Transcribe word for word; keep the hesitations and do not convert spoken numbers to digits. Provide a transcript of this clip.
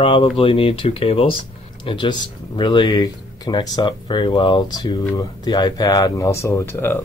Probably need two cables. It just really connects up very well to the iPad and also to